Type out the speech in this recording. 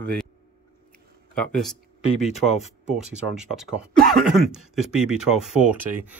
That this BB1240, sorry, I'm just about to cough. This BB1240